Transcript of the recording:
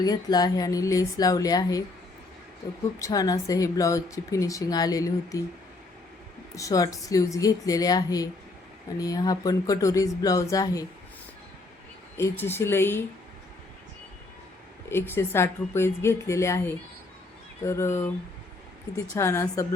घेतला आहे आणि लेस लावले आहे. तर खूप छान असं हे ब्लाऊजची फिनिशिंग आलेली होती. शॉर्ट स्लीव्ज घेतलेले आहे आणि हा पण कटोरीच ब्लाऊज आहे. याची शिलाई 160 रुपयेच घेतलेले आहे. तर किती छान असं.